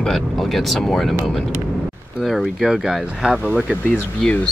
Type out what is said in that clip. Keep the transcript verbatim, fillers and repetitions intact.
But I'll get some more in a moment. There we go, guys. Have a look at these views.